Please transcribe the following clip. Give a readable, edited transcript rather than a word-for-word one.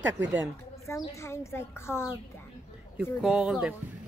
Contact with them? Sometimes I call them. You call them.